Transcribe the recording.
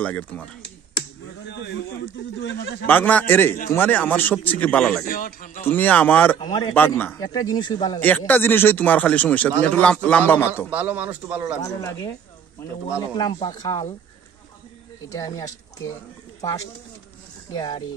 লাগে তোমার? বাগনা এরে, তোমারে আমার সবথেকে ভালা লাগে। তুমি আমার বাগনা। একটা জিনিসই ভালা লাগে। একটা জিনিস ওই তোমার খালি সমস্যা, তুমি একটু লাম্বা মাতো। ভালো মানুষ তো ভালো লাগে। ভালো লাগে, মানে অনেক লাম্বা খাল। এটা আমি আজকে ফার্স্ট।